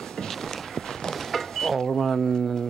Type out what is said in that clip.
Alderman